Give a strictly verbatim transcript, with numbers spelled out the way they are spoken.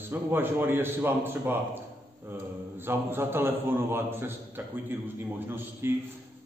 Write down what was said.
Jsme uvažovali, jestli vám třeba zatelefonovat přes takové ty různé možnosti.